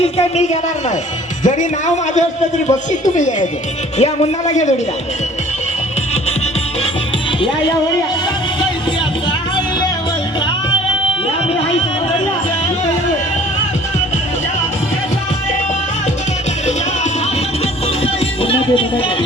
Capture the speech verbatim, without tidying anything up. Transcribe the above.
काय मी घेणार नाही. जरी नाव माझं असलं तरी बक्षीस तुम्ही घ्यायचं. या मुन्नाला घे जोडीला. या या वर या. या मी आहे, वर या. इथं या. मुन्ना घे, मुन्ना घे.